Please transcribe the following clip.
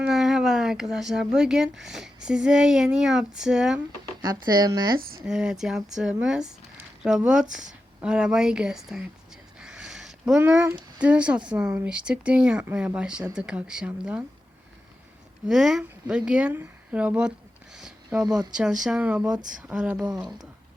Merhaba arkadaşlar. Bugün size yeni yaptığım Yaptığımız. Evet, yaptığımız robot arabayı göstereceğiz. Bunu dün satın almıştık. Dün yapmaya başladık akşamdan. Ve bugün robot çalışan robot araba oldu.